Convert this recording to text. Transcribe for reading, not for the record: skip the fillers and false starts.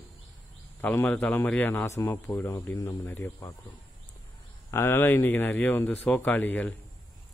தலைமுறை தலைமுறையாக நாசமாக போயிடும் அப்படின்னு நம்ம நிறைய பார்க்குறோம். அதனால் இன்றைக்கி நிறைய வந்து சோக்காளிகள்.